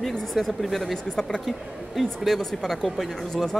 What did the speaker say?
Amigos, e se essa é a primeira vez que está por aqui, inscreva-se para acompanhar os lançamentos.